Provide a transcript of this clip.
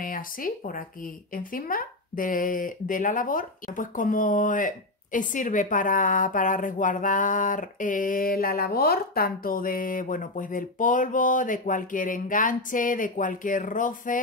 Así, por aquí encima de la labor. Pues como sirve para resguardar la labor, tanto de, bueno, pues del polvo, de cualquier enganche, de cualquier roce.